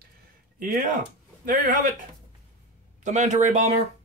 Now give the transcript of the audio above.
Yeah, there you have it. The Mantaray Bomber.